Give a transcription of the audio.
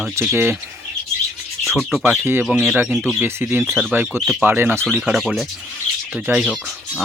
হচ্ছে কি ছোট্ট পাখি এবং এরা কিন্তু বেশি দিন সারভাইভ করতে পারে না শরীর খারাপ হলে। তো যাই হোক।